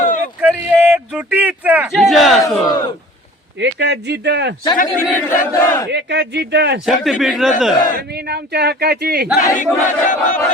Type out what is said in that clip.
शेतकरी एकजुटीचा विजय असो. एकच जिद्द, एकच जिद्द. शक्तीपीठ रद्द. जमीन आमच्या हक्काची.